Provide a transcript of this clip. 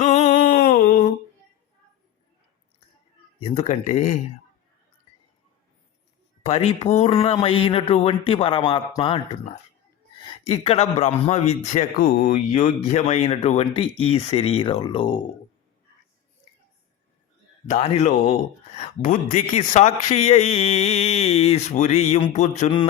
ఎందుకంటే పరిపూర్ణమైనటువంటి పరమాత్మ అంటున్నారు. ఇక్కడ బ్రహ్మ విద్యకు యోగ్యమైనటువంటి ఈ శరీరంలో దానిలో బుద్ధికి సాక్షి అయి స్ఫురింపుచున్న.